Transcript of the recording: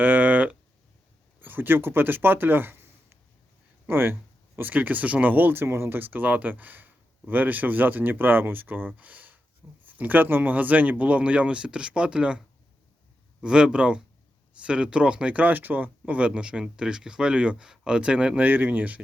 Хотів купити шпателя. Ну і оскільки сижу на голці, можна так сказати, вирішив взяти Дніпроемовського. В конкретному магазині було в наявності три шпателя. Вибрав серед трьох найкращого. Ну, видно, що він трішки хвилює, але цей найрівніший.